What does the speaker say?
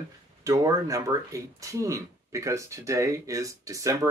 Door number 18, because today is December